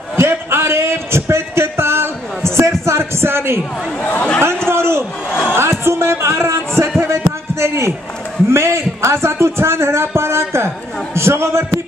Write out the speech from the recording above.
Եվ արև չպետք է տալ Սերժ Սարգսյանին։ Ընդ որում, ասում եմ առանց սեթևեթանքների, մեր Ազատության հրապարակը ժողովրդի։